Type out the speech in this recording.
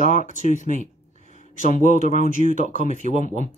Shark tooth, mate. It's on worldaroundyou.com if you want one.